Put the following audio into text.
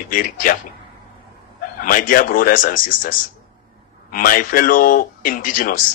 Very careful. My dear brothers and sisters, my fellow indigenous.